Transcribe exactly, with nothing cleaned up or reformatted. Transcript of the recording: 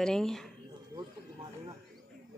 करेंगे।